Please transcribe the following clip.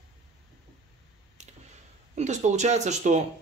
Ну, то есть получается, что